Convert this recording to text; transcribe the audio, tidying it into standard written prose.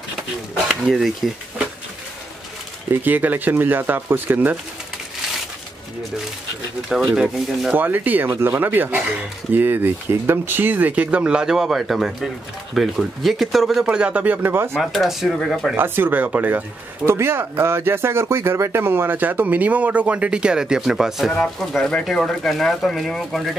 ये देखिए, एक ये कलेक्शन मिल जाता है आपको इसके अंदर। ये देखो, डबल पैकिंग के अंदर क्वालिटी है मतलब, है ना भैया। ये देखिए एकदम चीज देखिए, एकदम लाजवाब आइटम है बिल्कुल। ये कितने रुपए से पड़ जाता है भैया अपने पास? मात्र 80 रुपए का पड़ेगा। 80 रुपए का पड़ेगा। तो भैया जैसे अगर कोई घर बैठे मंगवाना चाहे तो minimum order quantity क्या रहती है अपने पास से? अगर आपको घर बैठे ऑर्डर करना है तो मिनिमम क्वांटिटी।